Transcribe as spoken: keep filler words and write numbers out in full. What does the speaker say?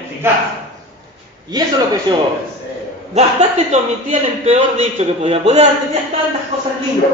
Eficaz. Y eso es lo que yo. Gastaste tu amitía en el peor dicho que podía. Podía, tenías tantas cosas lindas.